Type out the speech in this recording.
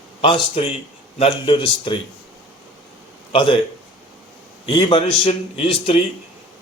ആ സ്ത്രീ നല്ലൊരു സ്ത്രീ. അതെ, ഈ മനുഷ്യൻ, ഈ സ്ത്രീ.